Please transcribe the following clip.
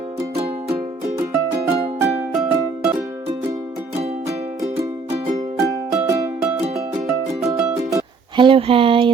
Hello, hi.